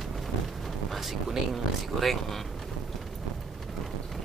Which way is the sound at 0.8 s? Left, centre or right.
Centre.